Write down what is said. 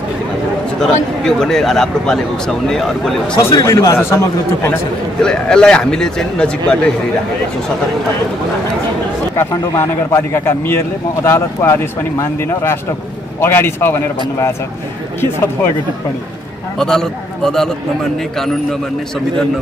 यति मात्रै भन्छु। तर के हो भने राप्रपाले उक्साउने, अर्कोले उक्साउने, यसलाई हामीले चाहिँ नजिकबाट हेरिराखेका छौँ सतर्कतापूर्वक। काठमाडौँ महानगरपालिकाका मेयरले म अदालतको आदेश पनि मान्दिनँ, राष्ट्र अगाडि छ भनेर भन्नुभएको छ। के छ तपाईँको टिप्पणी? अदालत नमान्ने, कानुन नमान्ने, संविधान।